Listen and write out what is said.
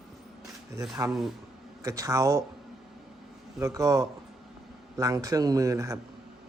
จะทำกระเช้า แล้วก็ ลังเครื่องมือนะครับ